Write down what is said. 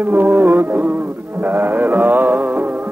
মধুর খেলা।